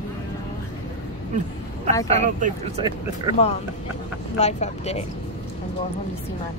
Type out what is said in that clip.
Okay. I don't think there's anything. Mom, life update. I'm going home to see my